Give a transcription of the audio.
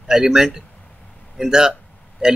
element in the